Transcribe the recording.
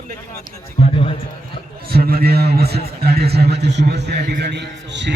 मान्यवर सन्माननीय वसंत ताडे साहेबांच्या शुभ हस्ते या ठिकाणी श्री.